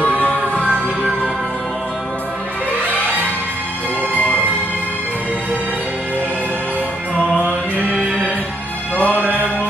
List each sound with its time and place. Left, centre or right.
0.0 s music: left
7.3 s music: left
8.9 s music: left